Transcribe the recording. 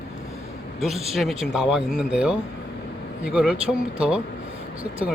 누수 지점이 지금 나와 있는데요. 이거를 처음부터 세팅을.